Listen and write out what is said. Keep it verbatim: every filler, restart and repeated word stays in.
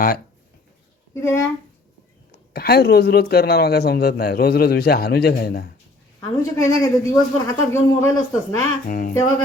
काय? किती? काय रोज रोज करणार माका समजत नाही. रोज रोज विषय हानूचे खायना. अनुचे काही ना काय, दिवसभर हातात घेऊन मोबाईल असतोस ना. हम्म. तेव्हा.